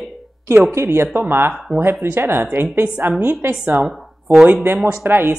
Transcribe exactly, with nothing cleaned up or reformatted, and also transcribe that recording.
Que eu queria tomar um refrigerante. A, a minha intenção foi demonstrar isso.